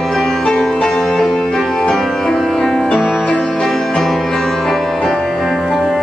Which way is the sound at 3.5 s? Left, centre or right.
Centre.